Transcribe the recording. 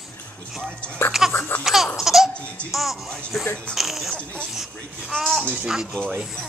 With 5 times the 3G coverage of AT&T, Verizon Wireless is a destination of great gifts. You silly boy.